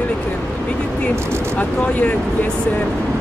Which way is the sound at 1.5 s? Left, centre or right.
Left.